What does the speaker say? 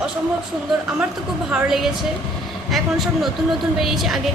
অসম্ভব সুন্দর, আমার তো খুব ভালো লেগেছে। এখন সব নতুন নতুন বেরিয়েছে, আগে।